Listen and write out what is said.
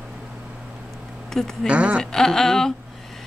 The thing is, uh-oh.